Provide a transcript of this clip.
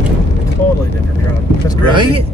Totally different truck. That's crazy. Right?